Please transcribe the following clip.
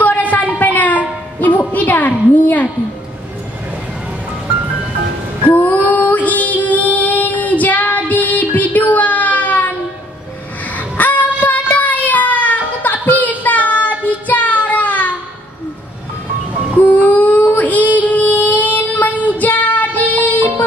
Goresan pena Ibu Idar Miyati. Ku ingin jadi biduan, apa daya ku tak bisa bicara. Ku ingin menjadi.